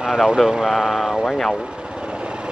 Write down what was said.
Đầu đường là quán nhậu.